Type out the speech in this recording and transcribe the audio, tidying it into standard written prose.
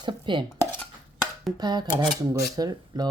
스팸, 양파 갈아준 것을.